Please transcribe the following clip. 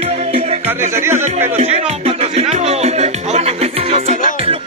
Carnicerías El Peluchino patrocinando Autoservicio Salón.